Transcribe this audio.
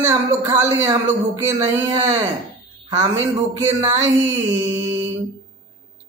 हम लोग खा लिए, हम लोग भूखे नहीं हैं, हमीन भूखे नहीं।